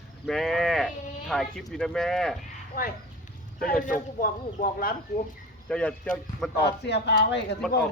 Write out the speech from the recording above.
แม่ ถ่ายคลิปอยู่นะแม่ โอ้ย เจ้าอย่าจก กูบอกลูกบอกหลานกู เจ้าอย่าเจ้ามันออก เสียพาไว้ก็สิ มันออก